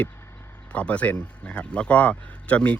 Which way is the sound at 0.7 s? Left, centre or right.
Centre.